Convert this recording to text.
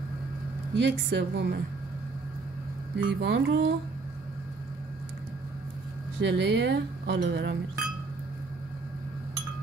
1/3 لیوان رو ژله آلوورا می‌ریزم.